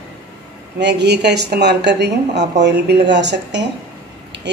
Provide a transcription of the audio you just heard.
मैं घी का इस्तेमाल कर रही हूँ, आप ऑयल भी लगा सकते हैं।